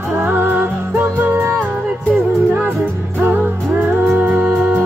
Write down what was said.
From one lover to another. Oh, oh.